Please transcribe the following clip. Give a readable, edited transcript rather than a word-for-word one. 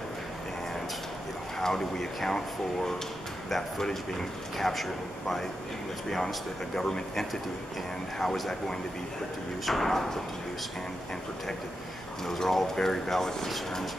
And how do we account for that footage being captured by, let's be honest, a government entity, and how is that going to be put to use or not put to use and protected? And those are all very valid concerns.